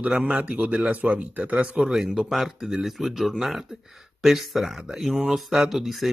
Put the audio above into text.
Drammatico della sua vita, trascorrendo parte delle sue giornate per strada in uno stato di